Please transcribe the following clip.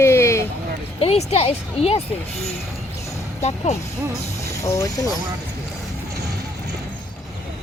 এই ইয়ে আছে প্ল্যাটফর্ম, ও জন্য।